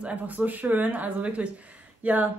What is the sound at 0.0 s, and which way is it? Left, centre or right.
A woman's voice, centre.